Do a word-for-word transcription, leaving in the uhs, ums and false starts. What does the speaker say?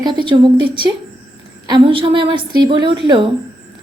কাপে চুমুক দিচ্ছি, এমন সময় আমার স্ত্রী বলে উঠল।